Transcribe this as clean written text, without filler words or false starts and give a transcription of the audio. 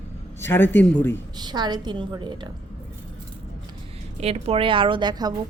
3.5 ভরি। 3.5 ভরি এটা। এরপরে আরও দেখাবো।